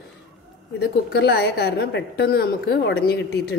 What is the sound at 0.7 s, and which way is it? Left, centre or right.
A woman's voice, left.